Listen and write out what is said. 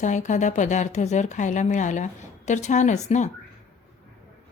एखादा पदार्थ जर खायला मिळाला तर छानच ना.